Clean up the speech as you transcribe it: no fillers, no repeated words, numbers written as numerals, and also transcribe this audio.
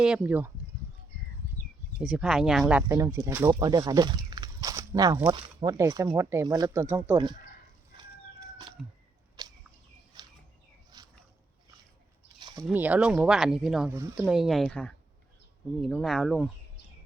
มอยู่ เดี๋ยวสิพาย่างลัดไปนำสิละ หลบเอาเด้อค่ะเด้อ หน้าหด หดได้ซ้ำหดได้มื้อละต้นสองต้น บักมี่เอาลงเมื่อวานนี่พี่น้อง ผมต้นใหญ่ๆ ค่ะ บักมี่น้องนาเอาลง